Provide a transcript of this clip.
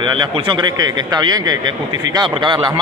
¿La expulsión crees que está bien, que es justificada? Porque, a ver, las